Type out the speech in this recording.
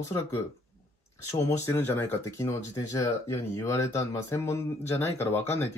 おそらく消耗してるんじゃないかって昨日自転車屋に言われた、まあ専門じゃないから分かんないって。